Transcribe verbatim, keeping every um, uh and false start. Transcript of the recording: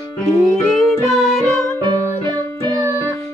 Kiri.